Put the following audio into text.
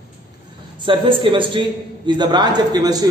Surface chemistry is the branch of chemistry.